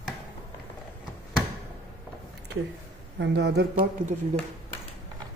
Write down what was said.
Okay, and the other part to the reader.